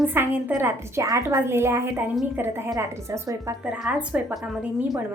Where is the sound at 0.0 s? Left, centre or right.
Right.